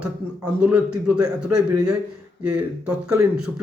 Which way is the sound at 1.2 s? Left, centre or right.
Centre.